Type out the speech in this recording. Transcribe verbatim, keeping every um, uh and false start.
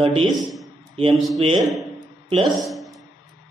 That is m square plus.